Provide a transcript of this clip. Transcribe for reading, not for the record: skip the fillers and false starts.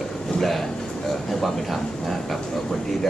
ดูแลให้ความเป็นธรรมนะกับคนที่ได้